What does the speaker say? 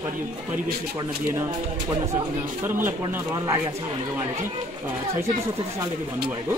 परिवेशले पढ्न दिएन, पढ्न सकिनँ, तर मलाई पढ्न रहर लागेको छ भनेर उहाँले चाहिँ 66-67 सालदेखि भन्नुभएको।